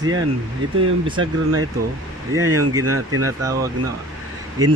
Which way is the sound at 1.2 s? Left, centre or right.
Right.